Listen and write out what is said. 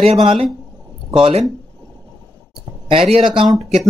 Arrear बना लें, call in arrear account कितना।